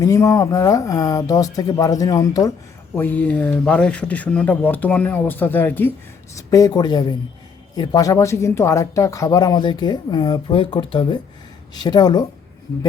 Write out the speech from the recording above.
Minimum আপনারা 10 থেকে 12 দিন অন্তর ওই 12-61-0টা বর্তমান অবস্থাতে আর কি স্প্রে করে যাবেন। এর পাশাপাশি কিন্তু আর একটা খাবার আমাদেরকে প্রয়োগ করতে হবে, সেটা হলো।